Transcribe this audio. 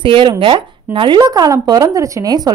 சேருங்க. நல்ல காலம் பிறந்துருச்சுன்னே.